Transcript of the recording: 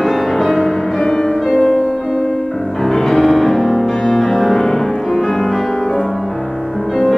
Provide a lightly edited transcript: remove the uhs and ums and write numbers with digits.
(no speech)